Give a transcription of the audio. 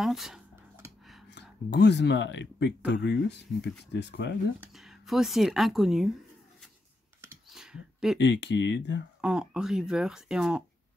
Guzma et Pectorius, une petite escouade. Fossile inconnu. Et Kid. En reverse et en.